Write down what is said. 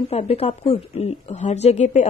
Fabric आपको हर जगह पे।